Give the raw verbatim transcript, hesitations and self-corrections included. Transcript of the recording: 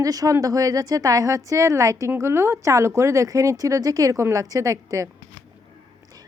যে সন্ধ্যা হয়ে যাচ্ছে, তাই হচ্ছে লাইটিংগুলো চালু করে দেখে নিচ্ছিল যে কীরকম লাগছে দেখতে।